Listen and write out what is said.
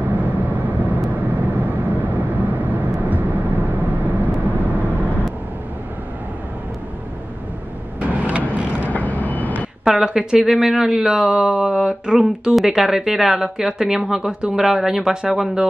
Para los que echéis de menos los room tour de carretera a los que os teníamos acostumbrados el año pasado cuando